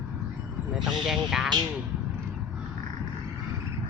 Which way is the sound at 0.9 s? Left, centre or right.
Centre.